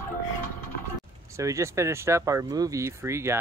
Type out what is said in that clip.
So we just finished up our movie, Free Guy.